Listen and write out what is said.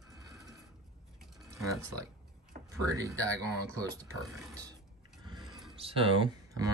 And that's like pretty daggone close to perfect. So I'm